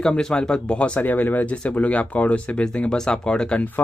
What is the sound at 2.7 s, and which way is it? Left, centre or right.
Speech, centre.